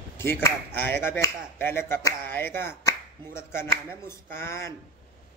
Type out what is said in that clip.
ठीक है, आएगा बेटा, पहले कपड़ा आएगा। मूर्त का नाम है मुस्कान।